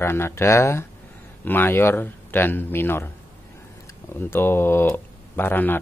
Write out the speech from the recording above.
Paranada mayor dan minor. Untuk paranada